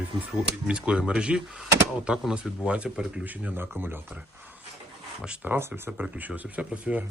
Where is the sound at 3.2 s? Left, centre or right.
Right.